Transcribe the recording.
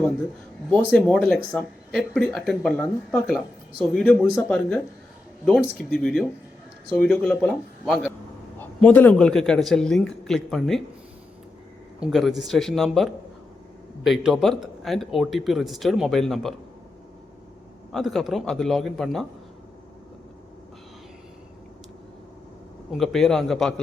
வந்து போசே model exam எப்படி attend பண்ணலான்னு பார்க்கலாம். ஸோ வீடியோ முழுசாக பாருங்கள், don't skip the video. So வீடியோக்குள்ளே போகலாம் வாங்க. முதல்ல உங்களுக்கு கிடைச்ச லிங்க் கிளிக் பண்ணி உங்கள் registration number, date of birth and OTP registered mobile number, அதுக்கப்புறம் அது லாகின் பண்ணால் உங்கள் பேரை அங்கே பார்க்கலாம்.